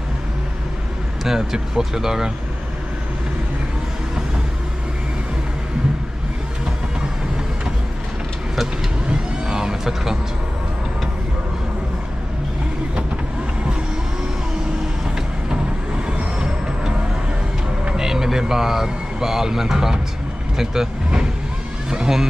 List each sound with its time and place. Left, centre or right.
1.2 s speech: centre
9.5 s vehicle: centre
16.1 s vehicle: right
17.9 s speech: centre